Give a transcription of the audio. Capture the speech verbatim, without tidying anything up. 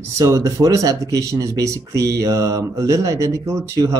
So the Photos application is basically um, a little identical to how